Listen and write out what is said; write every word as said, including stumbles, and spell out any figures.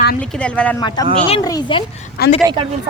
ఫ్యామిలీకి తెలియదు అనమాట మెయిన్ రీజన్. అందుకే ఇక్కడ వీళ్ళు.